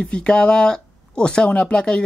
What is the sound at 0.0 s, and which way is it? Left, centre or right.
Speech, centre.